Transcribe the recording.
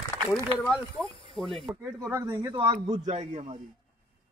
थोड़ी देर बाद इसको खोलेंगे, बकेट को रख देंगे तो आग बुझ जाएगी हमारी।